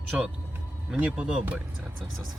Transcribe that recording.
Чітко. Мені подобається ця вся.